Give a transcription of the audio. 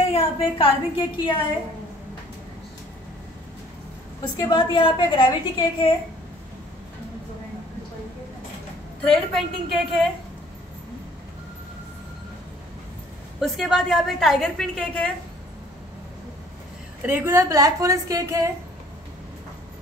यहाँ पे carving cake किया है। उसके बाद यहाँ पे ग्रेविटी केक है, thread painting cake है। उसके बाद यहाँ पे tiger print cake है, regular black forest cake है।